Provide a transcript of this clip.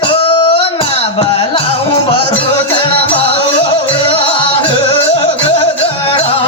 तो ना बलाऊं भरोसण।